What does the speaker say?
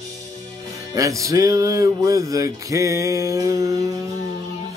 And seal it with a kiss.